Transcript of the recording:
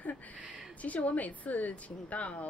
其实我每次请到。